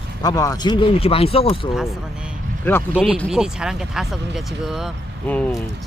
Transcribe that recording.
봐봐, 지금도 이렇게 많이 썩었어. 다 썩었네. 그래갖고 너무 미리 자란 게 다 썩은 게 지금. 어.